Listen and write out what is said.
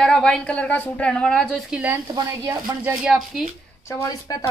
प्यारा wine colour का suit रहने वाला है, जो इसकी लेंथ बन जाएगी आपकी 44-45।